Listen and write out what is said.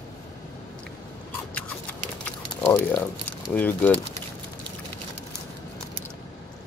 Oh yeah, these are good.